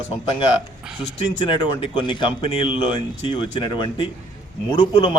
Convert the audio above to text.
సొంతంగా సృష్టించినటువంటి కొన్ని కంపెనీల్లోంచి వచ్చినటువంటి ముడుపులు.